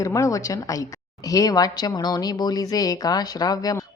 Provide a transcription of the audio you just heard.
निर्मळ वचन ऐका. हे वाच्य म्हणोनी बोलिजे का श्राव्य.